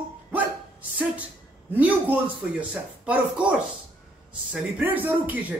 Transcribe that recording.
Well, set new goals for yourself, पर of course celebrate जरूर कीजिए।